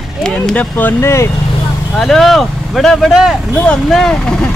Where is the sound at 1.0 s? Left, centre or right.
Left.